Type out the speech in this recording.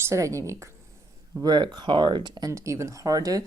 Середній вік. Work hard and even harder.